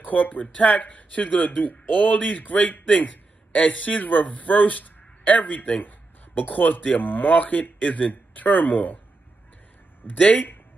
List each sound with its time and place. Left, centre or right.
0.0 s speech: left
10.0 s speech: left